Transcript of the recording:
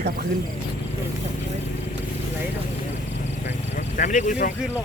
กลับคืน แต่ไม่ได้กูสองขึ้น